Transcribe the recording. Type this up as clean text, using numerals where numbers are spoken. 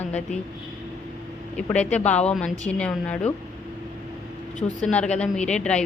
సంగతి. ఇప్పుడైతే బావ మంచిగానే ఉన్నాడు. చూస్తున్నారు కదా మీరే.